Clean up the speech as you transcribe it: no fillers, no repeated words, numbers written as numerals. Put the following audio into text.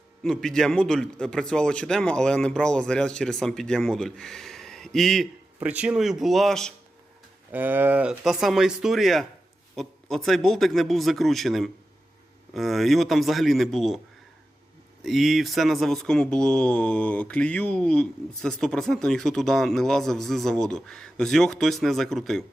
Ну, PDM-модуль працювало CHAdeMO, але не брало заряд через сам PDM-модуль. І причиною була ж та сама історія. Оцей болтик не був закрученим. Його там взагалі не було. І все на заводському було клею, це 100% ніхто туди не лазив з заводу. Тобто його хтось не закрутив.